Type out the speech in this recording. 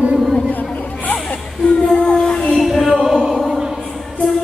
ได้โปรดจง